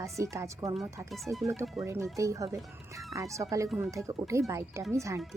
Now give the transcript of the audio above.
বাসি কাজকর্ম থাকে সেগুলো তো করে নিতেই হবে। আর সকালে ঘুম থেকে উঠেই বাইকটা আমি ঝাঁট দিই।